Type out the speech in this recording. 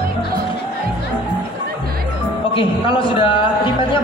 Oke, kalau sudah tripodnya.